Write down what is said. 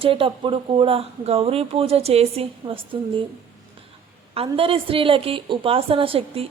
వచ్చేటప్పుడు కూడా గౌరీ పూజ చేసి వస్తుంది. అందరి స్త్రీలకి ఉపాసన శక్తి.